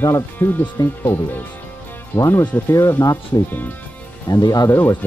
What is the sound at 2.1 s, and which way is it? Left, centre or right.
Speech, left.